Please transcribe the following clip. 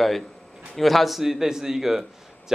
概，因为它是类似一个。